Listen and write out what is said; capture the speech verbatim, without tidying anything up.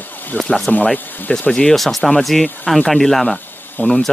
जस्तो लाग्छ मलाई। त्यसपछि यो संस्थामा चाहिँ आङकाण्डी लामा हुनुहुन्छ।